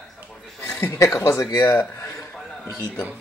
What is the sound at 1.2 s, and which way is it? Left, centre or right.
Speech, left.